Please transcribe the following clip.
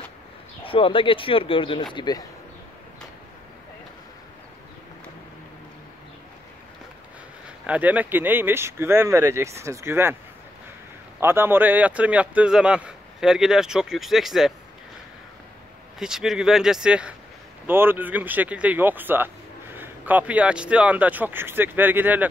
Şu anda geçiyor gördüğünüz gibi. Ha, demek ki neymiş? Güven vereceksiniz, güven. Adam oraya yatırım yaptığı zaman vergiler çok yüksekse, hiçbir güvencesi doğru düzgün bir şekilde yoksa, kapıyı açtığı anda çok yüksek vergilerle